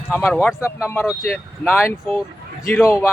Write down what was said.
আমার WhatsApp number হচ্ছে 9401।